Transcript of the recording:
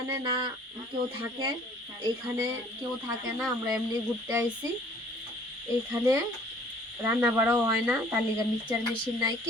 না কেউ থাকে, এখানে কেউ থাকে না, আমরা এমনি ঘুরতে আইছি। এখানে রান্না বাড়াও হয় না, তার লিগা মিক্সচার মেশিন নাই।